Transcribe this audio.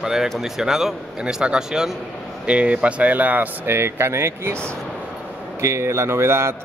Para aire acondicionado, en esta ocasión pasarelas KNX, que la novedad